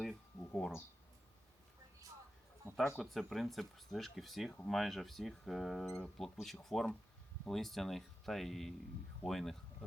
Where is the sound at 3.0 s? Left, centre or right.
Centre.